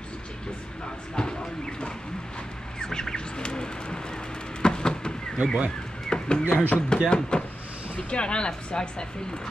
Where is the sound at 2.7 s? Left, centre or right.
Centre.